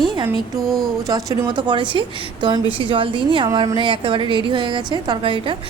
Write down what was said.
আমি একটু চচ্চড়ি মতো করেছি, তো আমি বেশি জল দিইনি, আমার মানে একেবারে রেডি হয়ে গেছে তরকারিটা।